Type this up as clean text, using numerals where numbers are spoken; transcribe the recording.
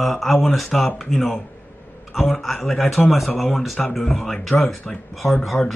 I want to stop, you know, I told myself I wanted to stop doing like drugs, like hard